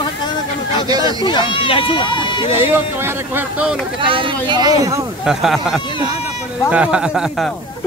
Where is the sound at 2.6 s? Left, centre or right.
Centre.